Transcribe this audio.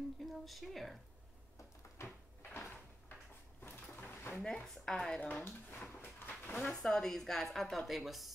You know, share. The next item, when I saw these guys, I thought they were